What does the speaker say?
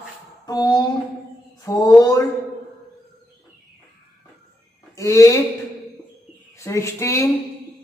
2, 4, 8, 16।